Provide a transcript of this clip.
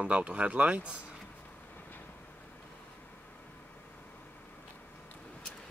Auto headlights.